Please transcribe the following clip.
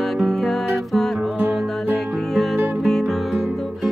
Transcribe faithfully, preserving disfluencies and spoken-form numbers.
Guia é o farol da alegria iluminando.